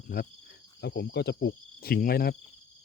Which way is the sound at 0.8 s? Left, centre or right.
Left.